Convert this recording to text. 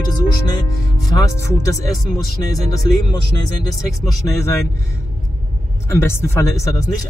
So schnell Fast Food, das Essen muss schnell sein, das Leben muss schnell sein, der Sex muss schnell sein. Im besten Falle ist er das nicht.